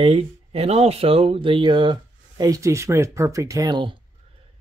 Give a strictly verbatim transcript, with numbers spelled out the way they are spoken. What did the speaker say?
And also the uh, H D Smith Perfect Handle.